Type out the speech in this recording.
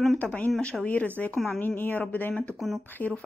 متابعين مشاوير، ازيكم عاملين إيه؟ يا رب دايما تكونوا بخير وفي.